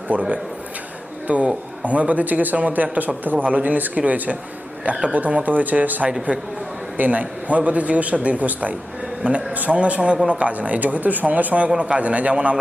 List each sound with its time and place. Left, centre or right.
0.1 s a man's voice: right
11.8 s a man's voice: right